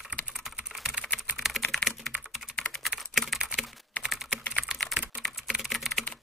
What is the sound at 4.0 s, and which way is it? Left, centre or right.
Typing, left.